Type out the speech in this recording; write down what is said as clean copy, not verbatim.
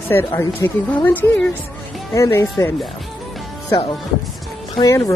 Said, are you taking volunteers? And they said no. So, planned.